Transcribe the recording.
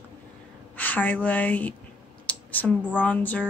Highlight, some bronzer.